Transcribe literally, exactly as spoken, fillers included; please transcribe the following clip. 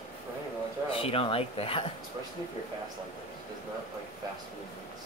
Right, watch out. She don't like that. Especially if you're fast like this. She does not like fast movements.